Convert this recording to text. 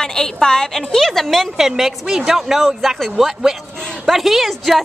85, and he is a min pin mix. We don't know exactly what width, but he is just